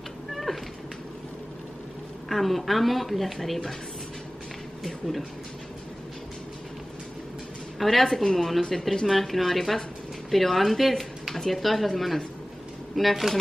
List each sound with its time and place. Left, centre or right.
0.3 s cat: centre
2.2 s speech: centre
4.8 s speech: centre
7.8 s speech: centre
8.2 s speech: centre
11.3 s speech: centre
11.6 s speech: centre